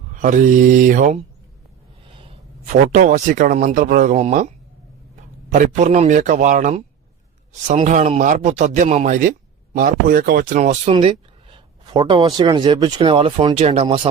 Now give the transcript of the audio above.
హరి ఓం. Photo వశీకరణ మంత్రప్రయోగం అమ్మ. పరిపూర్ణం ఏకవారణం సంహరణం మార్పు తథ్యం అమ్మ. ఇది మార్పు ఏకవచనం వస్తుంది. ఫోటో వశీకరణ చేయించుకునే వాళ్ళు ఫోన్ చేయండి అమ్మ.